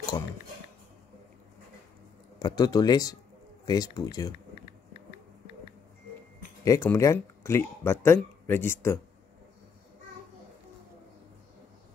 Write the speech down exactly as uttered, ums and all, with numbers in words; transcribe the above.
Com. Lepas tu tulis Facebook je. Okay, kemudian klik button register.